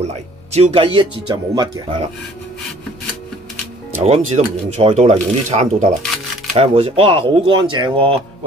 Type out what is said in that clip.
泥。照計呢一節就冇乜嘅，係啦。嗱，我今次都唔用菜刀啦，用啲餐刀得啦。睇下有冇先。哇，好乾淨喎！